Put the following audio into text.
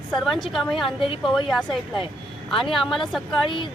सर्वांची कामं ही अंधेरी पवई या साईडला आहे आणि आम्हाला सकाळी.